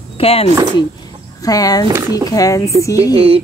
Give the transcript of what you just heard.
Kenzie. Kenzie, Kenzie. 58.